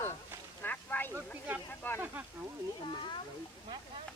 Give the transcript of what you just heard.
อ หมักไว้ มันกินซะก่อน เอาอันนี้เอาหมักไว้